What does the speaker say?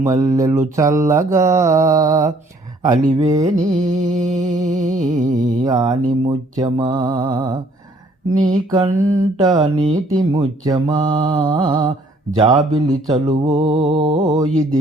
మల్లెలు చల్లగా అలివేని ఆని ముత్యమా, నీ కంట నీటి ముత్యమా, జాబిలి చలువో ఇది.